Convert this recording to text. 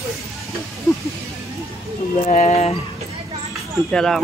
Be. Tara.